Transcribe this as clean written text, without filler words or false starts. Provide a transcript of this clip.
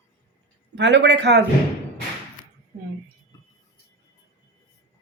ভালো করে খাওয়াবি। হুম।